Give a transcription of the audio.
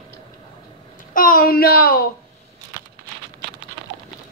Oh no.